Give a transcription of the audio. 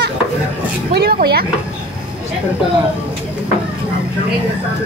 Pwede ba, kuya?